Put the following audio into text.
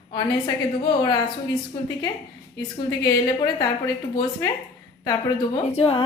অন্বেষাকে দেবো, ওরা আসুক স্কুল থেকে, স্কুল থেকে এলে পরে তারপরে একটু বসবে, তারপরে দেবো। এই যে।